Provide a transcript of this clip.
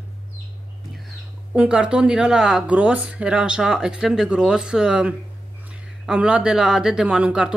Un carton din ăla gros, era așa extrem de gros. Am luat de la Dedeman un carton.